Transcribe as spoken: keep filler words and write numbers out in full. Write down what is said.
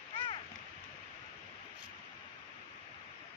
うん。